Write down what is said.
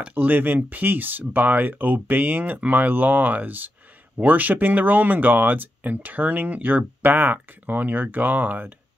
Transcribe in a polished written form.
Live in peace by obeying my laws, worshiping the Roman gods, and turning your back on your God.